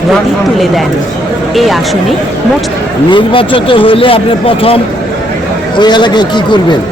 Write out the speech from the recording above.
প্রতীক তুলে দেন। এই আসনে মোট নির্বাচিত হইলে আপনি প্রথম ওই এলাকায় কি করবেন?